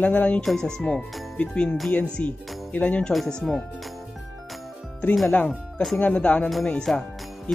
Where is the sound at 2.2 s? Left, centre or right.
Left.